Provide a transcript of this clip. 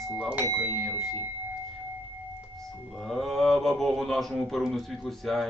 Слава Україні, Русі! Слава Богу нашому Перуну світлу сяй!